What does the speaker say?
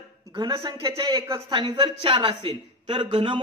घनसंख्येच्या एकक स्थानी जर 4 असेल तर घन.